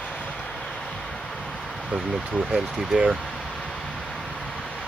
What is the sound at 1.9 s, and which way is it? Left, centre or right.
Speech, right.